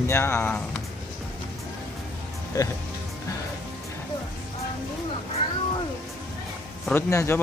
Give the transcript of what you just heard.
Kenyang. Perutnya coba.